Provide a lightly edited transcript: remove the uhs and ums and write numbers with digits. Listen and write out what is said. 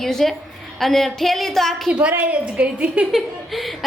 ગયું છે અને ઠેલી તો આખી ભરાઈ જ ગઈ હતી.